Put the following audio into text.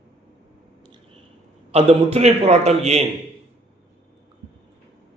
அந்த முற்றுகை போராட்டம் ஏன்?